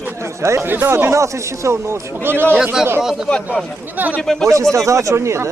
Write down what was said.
Да, 12 часов ночи. Хочешь сказать, что нет, да?